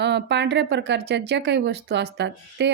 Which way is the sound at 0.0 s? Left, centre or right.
Right.